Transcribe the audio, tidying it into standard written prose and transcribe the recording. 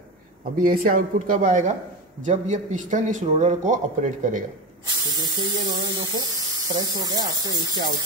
अभी AC output कब आएगा? जब ये पिस्टन इस रोलर को ऑपरेट करेगा। तो जैसे ये रोलर देखो प्रेस हो गया, आपको एसी आउटपुट।